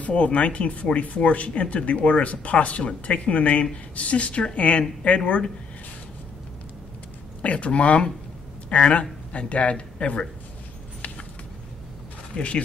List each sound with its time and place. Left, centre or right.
0.0 s speech: left
7.4 s speech: left
12.4 s speech: left